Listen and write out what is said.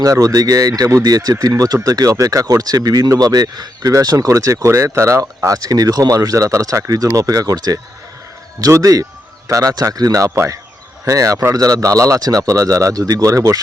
রোদে গিয়ে ইন্টারভিউ দিয়েছে, 3 বছর থেকে অপেক্ষা করছে, বিভিন্নভাবে প্রিপারেশন করেছে, করে তারা আজকে নিরীহ মানুষ যারা, তারা চাকরির জন্য অপেক্ষা করছে। যদি তারা চাকরি না পায়, হ্যাঁ, আপনারা যারা দালাল আছেন, আপনারা যারা যদি ঘরে বসে।